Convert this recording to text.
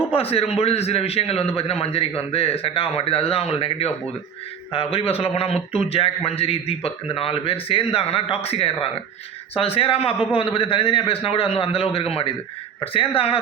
குரூப்பாக சேரும் பொழுது சில விஷயங்கள் வந்து பார்த்தீங்கன்னா மஞ்சரிக்கு வந்து செட் ஆக மாட்டேது. அதுதான் அவங்களுக்கு நெகட்டிவாக போகுது. குறிப்பாக சொல்ல போனால் முத்து, ஜாக், மஞ்சரி, தீபக் இந்த 4 பேர் சேர்ந்தாங்கன்னா டாக்ஸிக் ஆயிடுறாங்க. ஸோ அது சேராமல் அப்பப்போ வந்து பார்த்தீங்கன்னா தனித்தனியாக பேசினா கூட வந்து அந்தளவுக்கு இருக்க மாட்டேது. பட் சேர்ந்தாங்கன்னா.